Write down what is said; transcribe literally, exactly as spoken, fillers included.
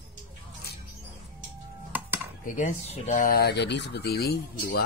Oke guys, sudah jadi seperti ini dua.